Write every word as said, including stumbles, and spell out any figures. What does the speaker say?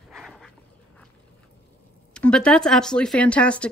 But that's absolutely fantastic.